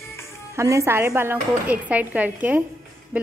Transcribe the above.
हमने सारे बालों को एक साइड करके।